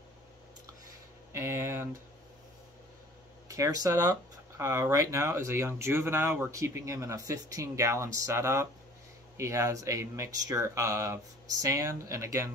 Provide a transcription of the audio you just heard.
And care setup right now is a young juvenile. We're keeping him in a 15-gallon setup. He has a mixture of sand and again